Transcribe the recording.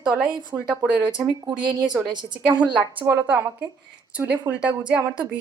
তলায় এই ফুলটা পড়ে রয়েছে, আমি কুড়িয়ে নিয়ে চলে এসেছি। কেমন লাগছে বলো তো আমাকে চুলে ফুলটা গুজে? আমার তো।